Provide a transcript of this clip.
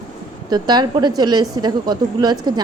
তো তারপরে চলে এসেছি, দেখো কতগুলো আজকে।